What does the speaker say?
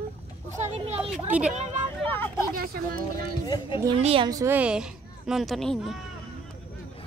Tidak. Tidak sama bilang libur. Diam-diam su e, nonton ini.